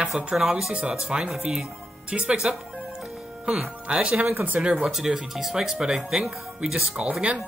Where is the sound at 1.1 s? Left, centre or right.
Centre.